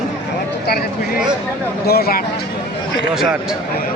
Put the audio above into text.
আমার তো টার্গেট বেশি 10-8। 10-8।